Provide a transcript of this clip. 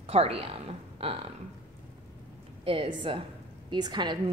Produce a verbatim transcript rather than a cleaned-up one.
Cardium, um, is these kind of